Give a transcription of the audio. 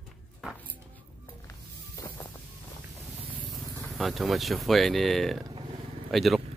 هانتوما تشوفوا يعني يديروا.